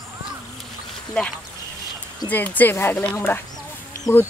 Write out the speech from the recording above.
ले जे जे भए गेलै हमरा बहुत।